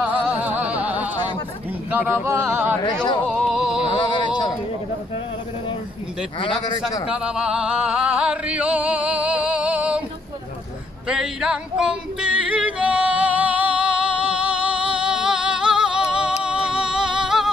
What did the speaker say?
En cada barrio, de esperanza en cada barrio, que irán contigo.